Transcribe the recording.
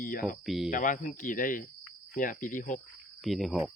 แล้ว 6 ปี แต่ว่าเพิ่งกรีดได้เนี่ยปีที่ 6 ปีที่ 6